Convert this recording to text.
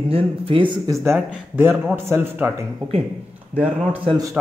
Engine face is that they are not self-starting. Okay, they are not self-starting.